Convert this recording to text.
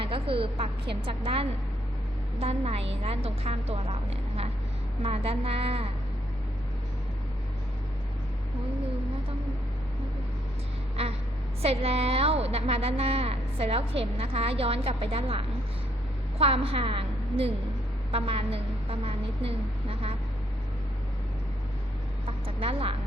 ก็คือปักเข็มจากด้านในด้านตรงข้ามตัวเราเนี่ยนะคะ มาด้านหน้า โอ้ยลืมว่าต้อง อ่ะเสร็จแล้วมาด้านหน้า เสร็จแล้วเข็มนะคะ ย้อนกลับไปด้านหลัง ความห่าง1ประมาณหนึ่งประมาณนิดนึงนะคะ ปักจากด้านหลัง